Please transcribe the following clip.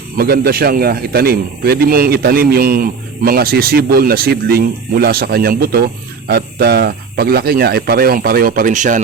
Maganda siyang itanim. Pwede mong itanim yung mga sisibol na seedling mula sa kanyang buto at paglaki niya ay parehong-pareho pa rin siya.